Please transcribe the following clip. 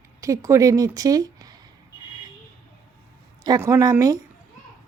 ঠিক করে নিচ্ছি। এখন আমি।